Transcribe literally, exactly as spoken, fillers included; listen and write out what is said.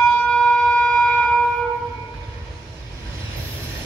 (no speech)